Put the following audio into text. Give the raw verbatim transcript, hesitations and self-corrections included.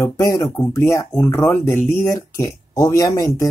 Pedro cumplía un rol de líder que, obviamente,